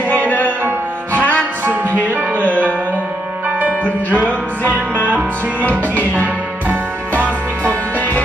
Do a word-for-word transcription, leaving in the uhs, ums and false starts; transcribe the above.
Handsome Hitler, putting drugs in my tea again. Arsenic for.